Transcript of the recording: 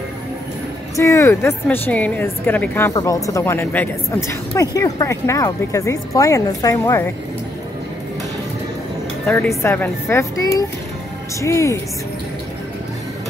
Dude, this machine is going to be comparable to the one in Vegas. I'm telling you right now, because he's playing the same way. 37.50. Jeez.